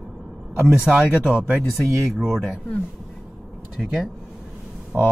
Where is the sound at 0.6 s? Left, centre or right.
Centre.